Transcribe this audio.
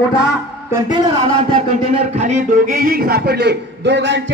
मोठा कंटेनर आला, त्या कंटेनर खाली दोघेही सापडले. दोघांच्या.